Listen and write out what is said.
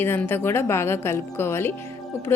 ఇదంతా కూడా బాగా కలుపుకోవాలి. ఇప్పుడు.